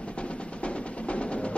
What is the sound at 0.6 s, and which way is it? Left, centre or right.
Music, left.